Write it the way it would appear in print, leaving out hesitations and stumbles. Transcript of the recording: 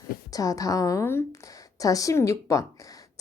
자, 다음. 자, 16번.